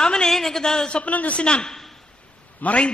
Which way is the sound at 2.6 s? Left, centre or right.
Left.